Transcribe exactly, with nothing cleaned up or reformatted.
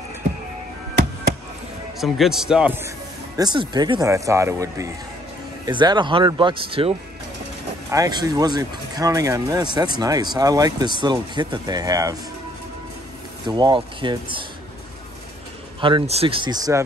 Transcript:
Some good stuff. This is bigger than I thought it would be. Is that a hundred bucks too? I actually wasn't counting on this. That's nice. I like this little kit that they have. DeWalt kit, hundred sixty-seven.